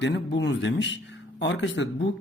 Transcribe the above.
Bulunuz demiş. Arkadaşlar bu